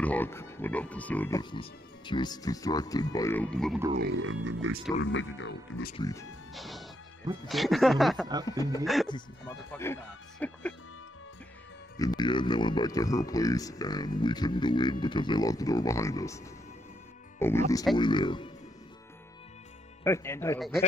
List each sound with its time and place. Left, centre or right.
0.0 s speech: centre
4.1 s speech: right
5.0 s speech: left
5.9 s speech: centre
6.5 s speech: centre
8.5 s speech: centre
8.8 s speech: centre
9.1 s speech: centre
12.0 s speech: centre
17.4 s speech: centre
20.0 s speech: centre